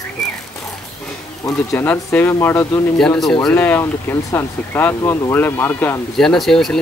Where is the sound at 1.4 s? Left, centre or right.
Centre.